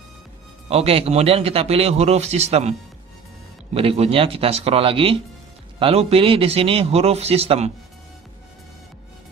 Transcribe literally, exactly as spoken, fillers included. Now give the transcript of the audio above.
Oke, kemudian kita pilih huruf sistem. Berikutnya kita scroll lagi. Lalu pilih di sini huruf sistem.